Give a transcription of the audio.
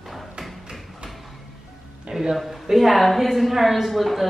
There we go. We have his and hers with the